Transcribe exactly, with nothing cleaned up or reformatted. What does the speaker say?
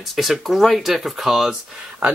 It's a great deck of cards, and